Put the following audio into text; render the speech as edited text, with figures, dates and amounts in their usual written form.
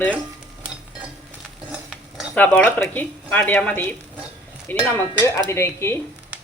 സബോള അത്രയ്ക്ക് വാടിയാൽ മതി. ഇനി നമുക്ക് അതിലേക്ക്